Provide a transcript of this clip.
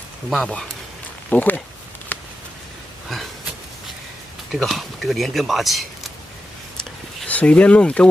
会骂不？不会。看，这个好，这个连根拔起，随便弄，这。